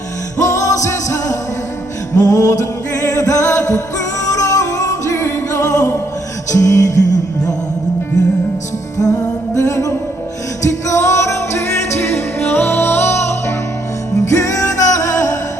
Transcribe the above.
온 세상에 모든 게 다 거꾸로 움직여. 지금 나는 계속 반대로 뒷걸음질 치며 그날의.